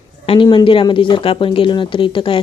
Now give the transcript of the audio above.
आणि मंदिरामध्ये जर का आपण गेलो ना तर इथं काय.